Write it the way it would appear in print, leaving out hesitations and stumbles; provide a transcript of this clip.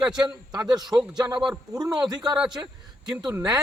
গেছেন, তাদের শোক জানাবার পূর্ণ অধিকার আছে, কিন্তু ন্যায়।